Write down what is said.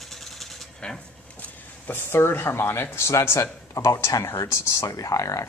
Okay. The third harmonic, so that's at about 10 hertz, it's slightly higher actually.